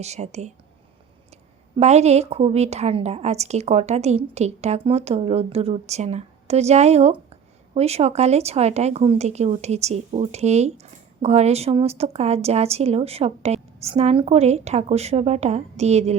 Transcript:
সাথে। বাইরে খুবই ঠান্ডা, আজকে কটা দিন ঠিকঠাক মতো রোদ্দুর উঠছে না। তো যাই হোক, ওই সকালে 6টায় ঘুম থেকে উঠেছি। উঠেই ঘরের সমস্ত কাজ যা ছিল সবটাই স্নান করে ঠাকুর সেবাটা দিয়ে দিলাম।